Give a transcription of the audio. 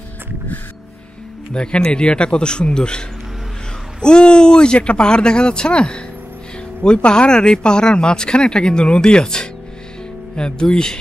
দেখেন এরিয়াটা কত সুন্দর। ওই যে একটা পাহাড় দেখা যাচ্ছে না, ওই পাহাড় আর এই পাহাড়ের মাঝখানে একটা কিন্তু নদী আছে। হ্যাঁ, দুই।